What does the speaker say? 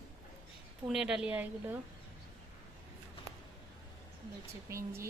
Pune dahlia এগুলো হচ্ছে পিঞ্জি।